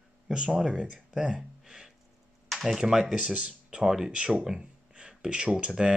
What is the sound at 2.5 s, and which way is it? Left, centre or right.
Speech, centre.